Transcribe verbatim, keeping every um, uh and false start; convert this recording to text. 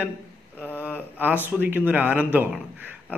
ആസ്വദിക്കുന്നൊരാനന്ദമാണ്.